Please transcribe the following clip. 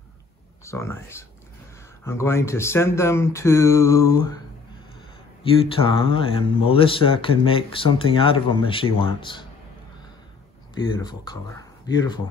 So nice. I'm going to send them to Utah, and Melissa can make something out of them if she wants. Beautiful color. Beautiful.